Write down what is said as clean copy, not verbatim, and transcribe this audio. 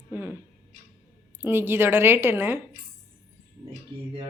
ம், இன்னைக்கு இதோட ரேட் என்ன? இன்னைக்கு இது.